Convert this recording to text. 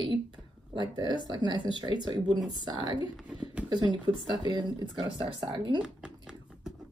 Like this, like nice and straight, so it wouldn't sag, because when you put stuff in, it's gonna start sagging.